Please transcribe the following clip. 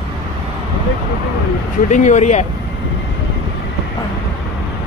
Shooting भी हो रही है।